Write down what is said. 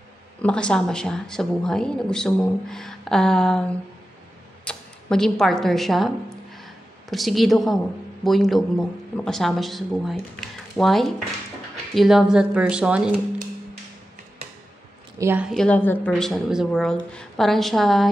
Makasama siya sa buhay, na gusto mong maging partner siya. Pursigido ka, oh. Buo yung loob mo, makasama siya sa buhay. Why? You love that person and yeah, you love that person with the world. Parang siya.